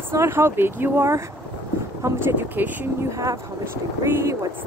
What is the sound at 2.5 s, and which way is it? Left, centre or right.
Speech, right.